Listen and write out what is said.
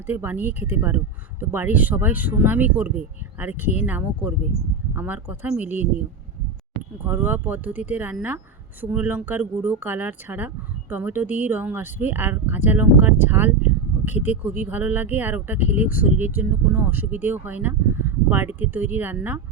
বানিয়ে খেতে পারো। তো বাড়ির সবাই সুনামই করবে আর খেয়ে নামও করবে। আমার কথা মিলিয়ে নিও। ঘরোয়া পদ্ধতিতে রান্না, শুকনো লঙ্কার গুঁড়ো কালার ছাড়া টমেটো দিয়েই রঙ আসবে, আর কাঁচা লঙ্কার ঝাল খেতে খুবই ভালো লাগে, আর ওটা খেলে শরীরের জন্য কোনো অসুবিধেও হয় না। বাড়িতে তৈরি রান্না।